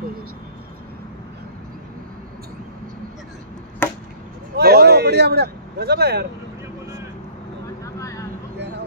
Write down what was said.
बढ़िया बढ़िया, गजब है यार।